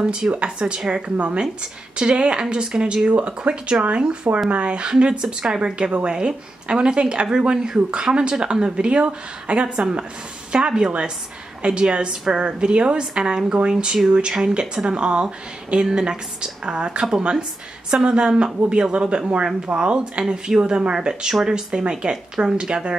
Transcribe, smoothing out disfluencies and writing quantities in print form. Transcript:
To Esoteric Moment. Today I'm just going to do a quick drawing for my 100 subscriber giveaway. I want to thank everyone who commented on the video. I got some fabulous ideas for videos and I'm going to try and get to them all in the next couple months. Some of them will be a little bit more involved and a few of them are a bit shorter, so they might get thrown together.